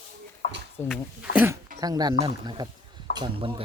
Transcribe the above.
ซึ่ง ทางด้านนั้นนะครับฝั่งเพิ่นก็